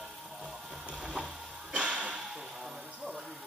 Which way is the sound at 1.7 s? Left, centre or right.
Centre.